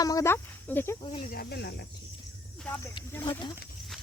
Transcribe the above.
আমাকে দাও দেখে। ওখানে যাবে না লাঠি। যাবে।